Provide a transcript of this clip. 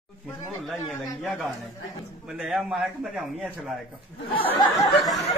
इस मोहल्ला इयां लगी गेआ गाने। मैं लेआ माइक, मैं ल्याउनी इस लायक।